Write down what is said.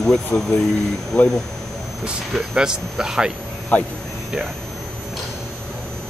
Width of the label? That's the height. Height. Yeah.